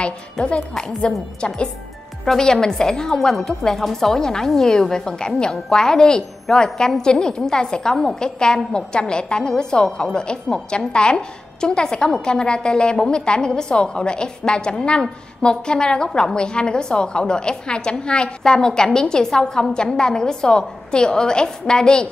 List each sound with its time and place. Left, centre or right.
0.0 s a woman's voice: left
2.2 s a woman's voice: centre